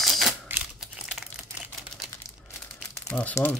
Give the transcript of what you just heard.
Last one.